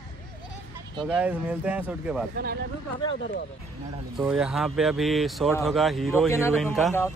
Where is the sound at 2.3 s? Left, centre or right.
Right.